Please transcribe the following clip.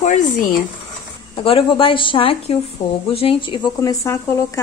Corzinha. Agora eu vou baixar aqui o fogo, gente, e vou começar a colocar.